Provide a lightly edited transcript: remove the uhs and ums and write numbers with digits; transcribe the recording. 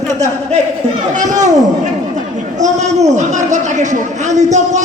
মামু, ও মামু, আমার কথা কে শোন। আমি তো।